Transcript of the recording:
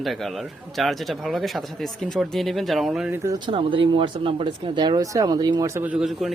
Colour, যার যেটা ভালো লাগে সাথে সাথে স্ক্রিনশট দিয়ে নেবেন। যারা অনলাইনে নিতে যাচ্ছেন, আমাদের এই হোয়াটসঅ্যাপ নাম্বার স্ক্রিনে দেওয়া রয়েছে, আমাদের এই হোয়াটসঅ্যাপে যোগাযোগ করে।